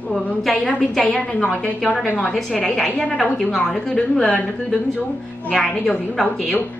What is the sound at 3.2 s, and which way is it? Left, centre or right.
Speech, centre.